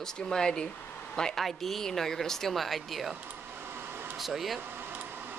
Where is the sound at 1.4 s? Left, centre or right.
Centre.